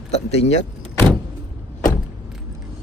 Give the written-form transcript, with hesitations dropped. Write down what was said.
Tận tình nhất.